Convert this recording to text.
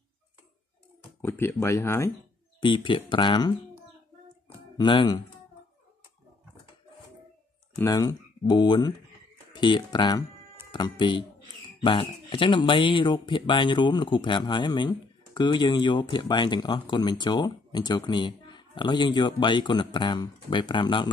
1ភាគ3ហើយ2ភាគ5និង4ភាគ5 7បាទអញ្ចឹងដើម្បីរកភាគបែងរួមលោកគ្រូប្រាប់ហើយមិញគឺយើងយកភាគបែងទាំងអស់គុណបញ្ចូលគ្នាឥឡូវយើងយក3គុណ5 3 5ដង។